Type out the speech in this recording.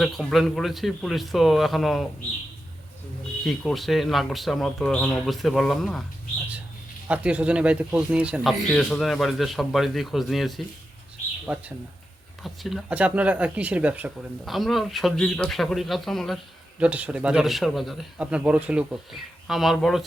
Complain করেছি, police তো এখনও কি করছে না করছে আমরা তো এখনও বুঝতে পারলাম না। আচ্ছা, আত্মীয় স্বজনের বাড়িতে খোঁজ নিয়েছেন? আত্মীয় স্বজনের বাড়িতে সব বাড়িতেই খোঁজ নিয়েছি। পাচ্ছেন না? পাচ্ছি না। আচ্ছা, আপনারা কিসের ব্যবসা করেন দাদা? আমরা সবজির ব্যবসা করি, কাঁচামালের। জটেশ্বরে বাজারে? জটেশ্বর বাজারে। আপনার বড় ছেলেও করতো? আমার বড়।